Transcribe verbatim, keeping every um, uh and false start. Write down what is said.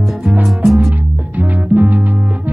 (no speech)